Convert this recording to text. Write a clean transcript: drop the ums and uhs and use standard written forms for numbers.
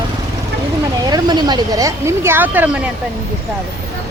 ಇದು ಮನೆ, ಎರಡು ಮನೆ ಮಾಡಿದ್ದಾರೆ. ನಿಮ್ಗೆ ಯಾವ ಥರ ಮನೆ ಅಂತ ನಿಮ್ಗೆ ಇಷ್ಟ ಆಗುತ್ತೆ?